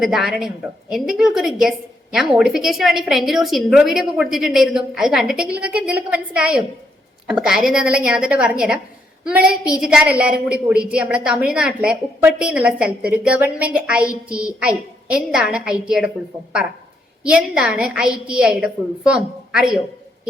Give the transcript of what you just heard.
ധാരണയുണ്ടോ? എന്തെങ്കിലുമൊക്കെ ഒരു ഗസ്. ഞാൻ മോഡിഫിക്കേഷന് വേണ്ടി ഫ്രണ്ടിൽ കുറച്ച് ഇൻട്രോ വീഡിയോ ഒക്കെ കൊടുത്തിട്ടുണ്ടായിരുന്നു. അത് കണ്ടിട്ടെങ്കിലും നിങ്ങൾക്ക് എന്തെങ്കിലുമൊക്കെ മനസ്സിലായോ? അപ്പൊ കാര്യം എന്താണെന്നുള്ള ഞാൻ തന്നെ പറഞ്ഞുതരാം. നമ്മള് PGക്കാരെല്ലാരും കൂടി കൂടിയിട്ട് നമ്മളെ തമിഴ്നാട്ടിലെ ഉപ്പട്ടി എന്നുള്ള സ്ഥലത്ത് ഒരു ഗവൺമെന്റ് ITI. എന്താണ് ITIയുടെ ഫുൾ ഫോം പറ? എന്താണ് ITIയുടെ ഫുൾ ഫോം അറിയോ?